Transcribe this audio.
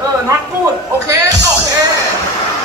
Not good. โอเค โอเค.